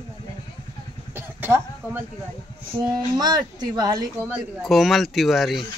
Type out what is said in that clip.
का? कोमल तिवारी। कोमल तिवारी। कोमल तिवारी। कोमल तिवारी।